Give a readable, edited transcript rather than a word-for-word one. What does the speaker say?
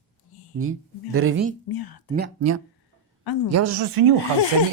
Ні. Деревій? М'ята. Ні. А ну. Я вже щось внюхався.